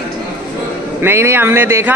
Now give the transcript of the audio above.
नहीं नहीं, हमने देखा।